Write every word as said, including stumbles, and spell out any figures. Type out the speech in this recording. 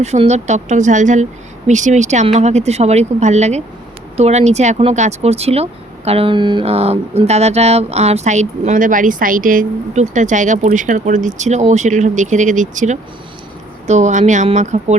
সুন্দর টকটক ঝাল ঝাল মিষ্টি মিষ্টি আম মাখা খেতে সবারই খুব ভালো লাগে। তো ওরা নিচে এখনও কাজ করছিল, কারণ দাদাটা আর সাইড আমাদের বাড়ির সাইডে টুকটাক জায়গা পরিষ্কার করে দিচ্ছিলো, ও সেগুলো সব দেখে দেখে দিচ্ছিলো। তো আমি আম মাখা করে।